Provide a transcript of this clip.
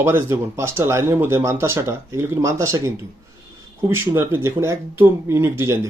Coverage দেখুন, 5টা লাইনের মধ্যে মান্তাসাটা, এগুলো কিন্তু মান্তাসা কিন্তু খুবই সুন্দর। আপনি দেখুন একদম ইউনিক ডিজাইন।